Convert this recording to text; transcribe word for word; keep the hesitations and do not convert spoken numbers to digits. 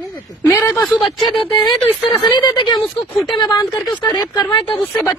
मेरे पशु बच्चे देते हैं तो इस तरह से नहीं देते कि हम उसको खूंटे में बांध करके उसका रेप करवाएं तब उससे बच्चे।